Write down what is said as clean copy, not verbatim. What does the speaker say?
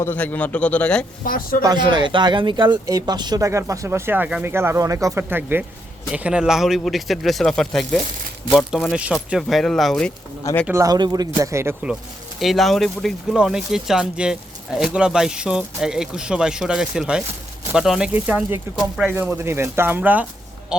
মতো থাকবে মাত্র কত টাকায়? 500 টাকায়। তো আগামীকাল এই 500 টাকার পাশাপাশি আগামীকাল আরও অনেক অফার থাকবে। এখানে লাহোরি বুটিক্সের ড্রেসের অফার থাকবে, বর্তমানে সবচেয়ে ভাইরাল লাহোরি। আমি একটা লাহোরি বুটিক্স দেখাই, এটা খুলো। এই লাহোরি বুটিক্সগুলো অনেকেই চান যে এগুলো 2200, 2100, 2200 টাকায় সেল হয়, বাট অনেকেই চান যে একটু কম প্রাইসের মধ্যে নেবেন। তো আমরা